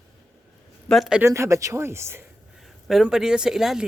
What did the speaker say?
But I don't have a choice. Meron pa dito sa ilalim.